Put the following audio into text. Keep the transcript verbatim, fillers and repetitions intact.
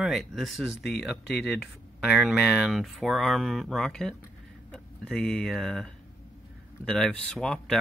Alright, this is the updated Iron Man forearm rocket the uh, that I've swapped out.